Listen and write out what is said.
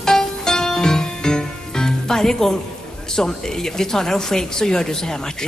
Varje gång som vi talar om skägg så gör du så här, Martin.